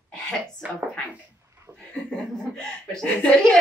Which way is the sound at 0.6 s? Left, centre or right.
Right.